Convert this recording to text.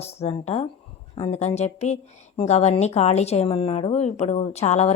వస్తుందంట. అందుకని చెప్పి ఇంకా అవన్నీ ఖాళీ చేయమన్నాడు. ఇప్పుడు చాలా వరకు.